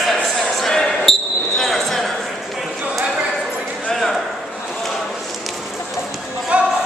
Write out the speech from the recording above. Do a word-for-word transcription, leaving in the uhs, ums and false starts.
Center, center, center. Center, center. Center.